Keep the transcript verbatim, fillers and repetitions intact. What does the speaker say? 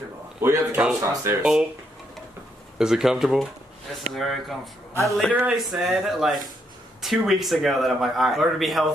Well, you have the couch Oh. downstairs. Oh. Is it comfortable? This is very comfortable. I literally said like two weeks ago that I'm like, all right, in order to be healthy.